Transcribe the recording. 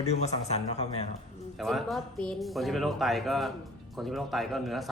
ดื่มมาสังสรรค์เนาะครับแม่เนาะ แต่ว่า กินบ่เป็น คนที่เป็นโรคไตก็เนื้อ